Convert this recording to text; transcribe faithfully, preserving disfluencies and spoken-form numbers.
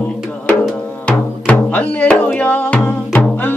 కాల. హల్లెలూయా.